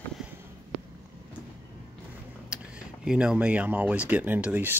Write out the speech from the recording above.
You know me, I'm always getting into these